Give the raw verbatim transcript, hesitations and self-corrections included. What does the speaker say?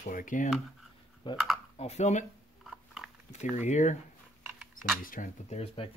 What I can, but I'll film it. Theory here. Somebody's trying to put theirs back.